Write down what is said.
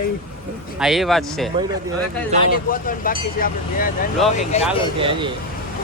હા, એ વાત છે. બ્લોગિંગ ચાલુ છે હજી.